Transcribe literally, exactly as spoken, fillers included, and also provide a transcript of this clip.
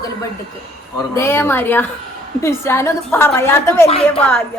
ബെഡ്ക്ക് ഇതേമാതിരിയാ. നിഷാനൊന്നും പറയാത്ത വലിയ ഭാഗ്യം.